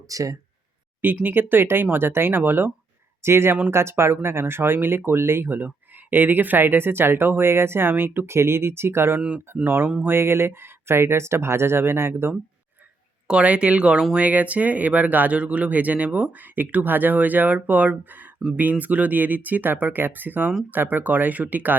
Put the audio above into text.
করছে। পিকনিকের তো এটাই মজা, তাই না বলো? যে যেমন কাজ পারুক না কেন সবাই মিলে করলেই হলো। এইদিকে ফ্রাইড রাইসের চালটাও হয়ে গেছে, আমি একটু খেলিয়ে দিচ্ছি কারণ নরম হয়ে গেলে ফ্রাইড রাইসটা ভাজা যাবে না একদম। কড়াই তেল গরম হয়ে গেছে, এবার গাজরগুলো ভেজে নেব। একটু ভাজা হয়ে যাওয়ার পর বিনসগুলো দিয়ে দিচ্ছি, তারপর ক্যাপসিকাম, তারপর কড়াইশুঁটি।